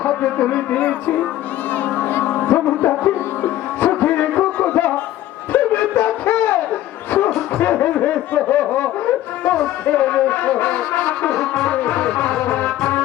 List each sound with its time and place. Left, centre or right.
0.0 s speech: left
2.4 s music: left
5.5 s a sound: left
7.6 s snicker: left
9.8 s music: left
11.3 s brass instrument: centre
11.6 s music: left